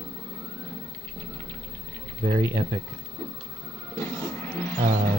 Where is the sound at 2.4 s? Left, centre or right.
Right.